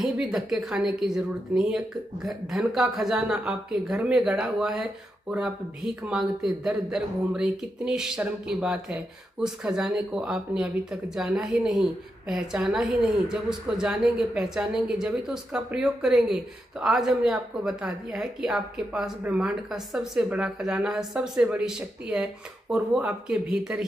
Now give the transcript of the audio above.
कहीं भी धक्के खाने की ज़रूरत नहीं है। धन का खजाना आपके घर में गड़ा हुआ है और आप भीख मांगते दर दर घूम रहे। कितनी शर्म की बात है। उस खजाने को आपने अभी तक जाना ही नहीं, पहचाना ही नहीं। जब उसको जानेंगे, पहचानेंगे, जब ही तो उसका प्रयोग करेंगे। तो आज हमने आपको बता दिया है कि आपके पास ब्रह्मांड का सबसे बड़ा खजाना है, सबसे बड़ी शक्ति है और वो आपके भीतर।